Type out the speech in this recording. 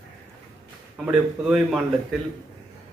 நம்முடைய புதுவை மாநிலத்தில்.